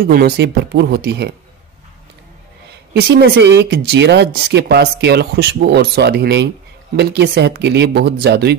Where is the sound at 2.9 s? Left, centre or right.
Right.